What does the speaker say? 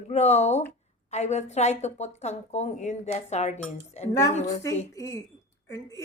Grow, I will try to put kangkong in the sardines. And then you will see. En.